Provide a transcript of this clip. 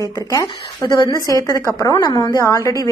சேர்த்துருக்கேன். இது வந்து சேர்த்ததுக்கப்புறம் நம்ம வந்து ஆல்ரெடி